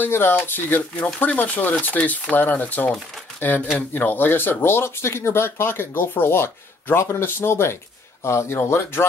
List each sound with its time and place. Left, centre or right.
0.0 s a man's voice: left